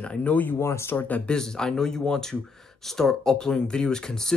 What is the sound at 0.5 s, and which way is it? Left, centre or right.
Speech, left.